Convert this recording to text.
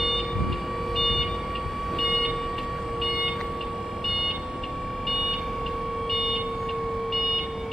(no speech)